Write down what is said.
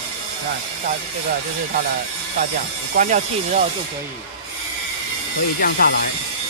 看，它这个就是它的下降，你关掉气之后就可以这样下来。